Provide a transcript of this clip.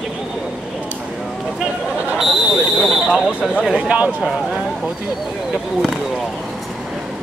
但我上次嚟監場咧，嗰啲一般嘅喎。